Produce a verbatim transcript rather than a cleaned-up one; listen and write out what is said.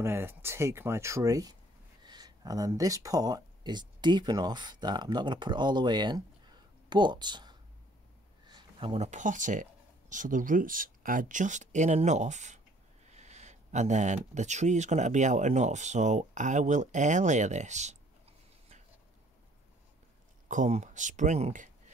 I'm gonna take my tree, and then this pot is deep enough that I'm not gonna put it all the way in, but I'm gonna pot it so the roots are just in enough, and then the tree is gonna be out enough so I will air layer this come spring.